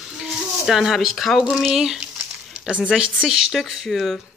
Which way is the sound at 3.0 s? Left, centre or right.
Centre.